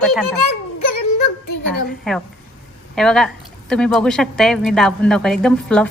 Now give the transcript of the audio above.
थांब, थांब. गरम दुखते गरम. हे बघ, हे बघा, तुम्ही बघू शकताय, मी दाबून दाखवते, एकदम.